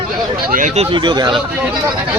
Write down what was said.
यायचाच video घ्यायला.